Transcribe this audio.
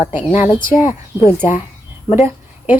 แต่งหน้าแล้วจ้าเพื่อนจ้ามาเด้อ